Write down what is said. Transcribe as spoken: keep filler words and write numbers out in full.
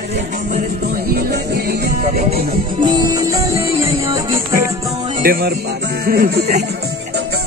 Dahmer पार।